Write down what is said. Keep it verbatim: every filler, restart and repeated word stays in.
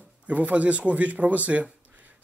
Eu vou fazer esse convite para você.